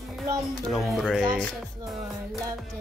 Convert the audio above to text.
Lombre. Lombre. Gossifleur. Love.